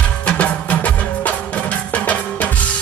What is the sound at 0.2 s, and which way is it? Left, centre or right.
Music, left.